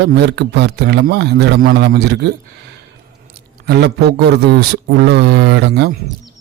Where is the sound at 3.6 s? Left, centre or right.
Right.